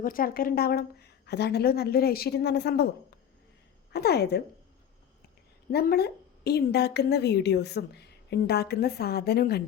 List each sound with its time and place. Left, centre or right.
0.0 s a woman's voice: left
3.9 s a woman's voice: left
5.7 s a woman's voice: left